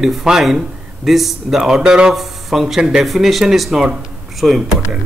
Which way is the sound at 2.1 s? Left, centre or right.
Centre.